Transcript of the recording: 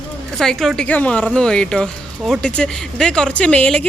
Cycle ഓട്ടിക്കാൻ മറന്നുപോയി കേട്ടോ. ഓട്ടിച്ച് ഇത് കുറച്ച് മേലേക്ക്.